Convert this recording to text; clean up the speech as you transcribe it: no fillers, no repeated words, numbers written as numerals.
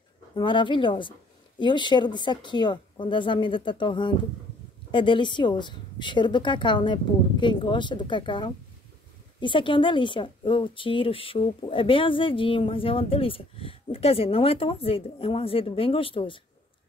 É maravilhosa. E o cheiro disso aqui, ó, quando as amêndoas tá torrando, é delicioso. O cheiro do cacau, né, puro. Quem gosta do cacau. Isso aqui é uma delícia. Eu tiro, chupo. É bem azedinho, mas é uma delícia. Quer dizer, não é tão azedo. É um azedo bem gostoso.